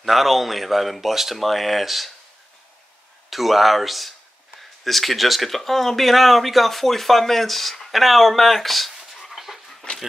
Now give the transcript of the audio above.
Not only have I been busting my ass 2 hours, this kid just gets, oh, it'll be an hour, we got 45 minutes, an hour max.